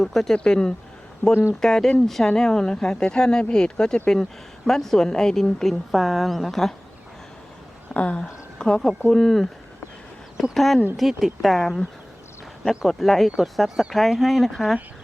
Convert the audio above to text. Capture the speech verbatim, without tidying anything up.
ก็จะเป็นบน Garden Channel นะคะ แต่ถ้าในเพจก็จะเป็นบ้านสวนไอดินกลิ่นฟางนะคะ อาขอขอบคุณ ทุกท่านที่ติดตาม และกดไลค์กด Subscribe ให้นะคะ